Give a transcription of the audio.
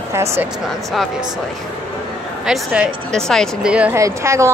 Past 6 months, obviously. I just decided to go ahead, tag along.